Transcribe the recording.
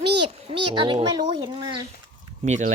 มีด มีดอะไรก็ไม่รู้เห็นมา มีดอะไร